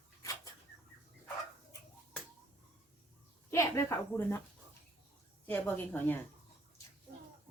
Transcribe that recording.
แซ่บเลยค่ะกูเลยเนาะ เจ๊บอกกินข้าวเนี่ย